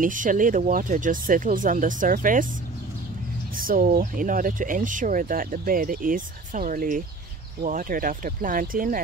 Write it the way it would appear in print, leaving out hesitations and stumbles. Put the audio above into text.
Initially, the water just settles on the surface. So in order to ensure that the bed is thoroughly watered after planting, I